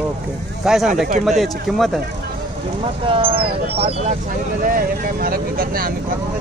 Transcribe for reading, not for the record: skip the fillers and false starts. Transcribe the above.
Okay, काय सांगता किंमत याची? किंमत आहे? किंमत ह्याचं 5 लाख सांगितलेलं आहे. हे काय मालक विकत नाही, आम्ही फक्त.